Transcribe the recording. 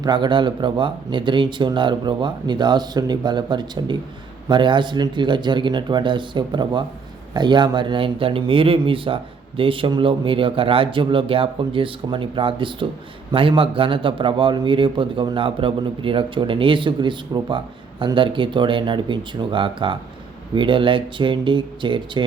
ప్రగడాలు ప్రభా నిద్రించి ఉన్నారు ప్రభా, నీ దాసుని బలపరచండి. మరి యాక్సిడెంట్లుగా జరిగినటువంటి అస్తే ప్రభా, అయ్యా మరి నాయన తండ్రి మీరే మీ దేశంలో మీరు యొక్క రాజ్యంలో జ్ఞాపకం చేసుకోమని ప్రార్థిస్తూ మహిమ ఘనత ప్రభావాలు మీరే పొందుకోమని నా ప్రభుని ప్రియరక్షకుడైన యేసుక్రీస్తు కృప అందరికీ తోడే నడిపించునుగాక. వీడియో లైక్ చేయండి, షేర్ చేయండి.